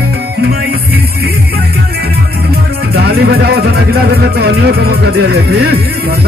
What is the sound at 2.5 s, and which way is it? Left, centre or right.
Music, right.